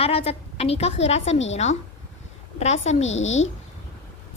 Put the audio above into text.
เราจะอันนี้ก็คือรัศมีเนาะ รัศมี